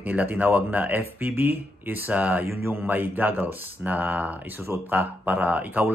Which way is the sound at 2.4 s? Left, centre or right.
Right.